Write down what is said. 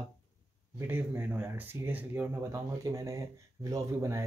आप brave man हो यार, सीरियसली। और मैं बताऊंगा कि मैंने व्लॉग भी बनाया।